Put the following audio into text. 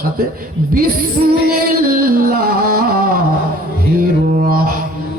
সাথে বিসমিল্লাহির।